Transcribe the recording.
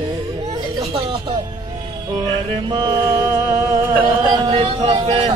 अरमान था।